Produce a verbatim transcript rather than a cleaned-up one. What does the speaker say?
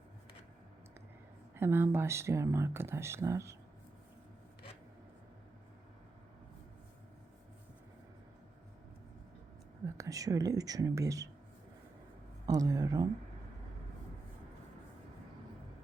Hemen başlıyorum arkadaşlar. Bakın şöyle üçünü bir alıyorum.